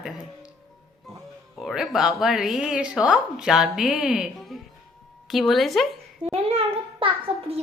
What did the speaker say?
হয়। ওরে বাবা রে, সব জানে। কি বলেছে? না, পাকা।